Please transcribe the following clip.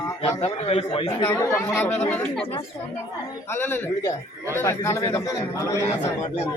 45.